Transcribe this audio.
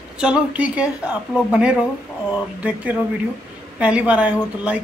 चलो ठीक है, आप लोग बने रहो और देखते रहो वीडियो। पहली बार आए हो तो लाइक।